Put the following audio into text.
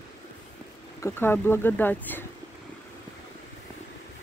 Какая благодать.